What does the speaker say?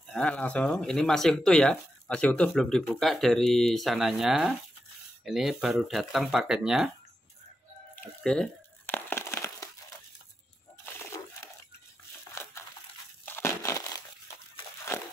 Ya, langsung ini masih utuh ya, masih utuh, belum dibuka dari sananya. Ini baru datang paketnya. Oke.